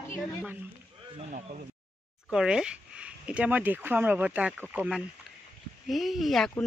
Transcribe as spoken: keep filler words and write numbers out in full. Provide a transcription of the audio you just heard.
মানুহ কৰে। এতিয়া মই দেখুৱাম ৰ'ব তাক অকণমান। এই ইয়াকো।